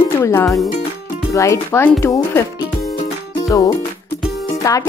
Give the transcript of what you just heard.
To learn to write 1 to 50. So starting.